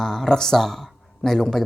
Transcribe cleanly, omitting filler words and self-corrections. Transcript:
รักษาในโรงพยา